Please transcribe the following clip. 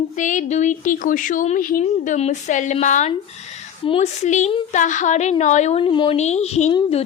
দুইটি কুসুম হিন্দু মুসলমান, মুসলিম তাহার নয়নমণি, হিন্দু।